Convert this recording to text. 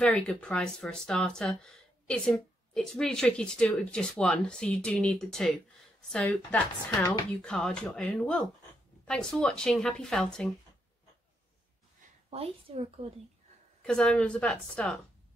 Very good price for a starter. It's really tricky to do it with just one, so you do need the two. So that's how you card your own wool. Thanks for watching. Happy felting. Why are you still recording? Because I was about to start.